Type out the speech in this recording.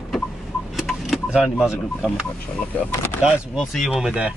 It's only miles grip the camera. I'm trying to look it up. Guys, we'll see you when we're there.